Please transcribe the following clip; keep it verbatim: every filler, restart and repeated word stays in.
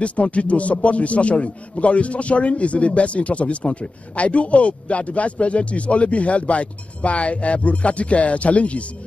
This country to support restructuring, because restructuring is in the best interest of this country. I do hope that the vice president is only being held by, by uh, bureaucratic uh, challenges.